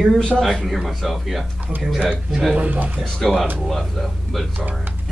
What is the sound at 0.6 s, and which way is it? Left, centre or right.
Speech, centre.